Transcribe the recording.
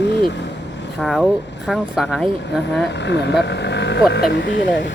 ที่ เท้าข้างซ้ายนะฮะเหมือนแบบกดเต็มที่เลย